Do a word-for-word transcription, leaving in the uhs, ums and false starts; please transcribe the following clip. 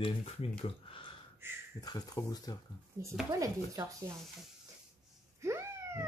Une commune quoi. Il te reste trois boosters quoi. Mais c'est quoi la vieille sorcière en fait?